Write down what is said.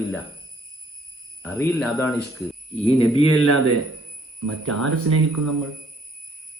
അറിയില്ല. അതാണ് ഇഷ്ക്. ഈ നബിയല്ലാതെ മറ്റാരെ സ്നേഹിക്കും നമ്മൾ?